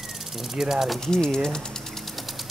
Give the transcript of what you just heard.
And get out of here.